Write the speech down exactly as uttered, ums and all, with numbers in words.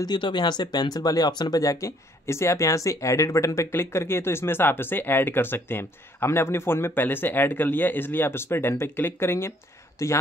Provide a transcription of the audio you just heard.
मिलती है तो आप यहाँ से पेंसिल वाले ऑप्शन पर जाके इसे आप यहाँ से एडिट बटन पर क्लिक करके तो इसमें से आप इसे ऐड कर सकते हैं। हमने अपने फ़ोन में पहले से ऐड कर लिया है, इसलिए आप इस पर डन पे क्लिक करेंगे तो यहाँ।